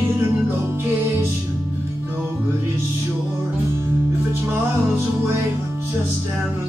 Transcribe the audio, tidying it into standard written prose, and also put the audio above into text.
Hidden location, nobody's sure if it's miles away or just down the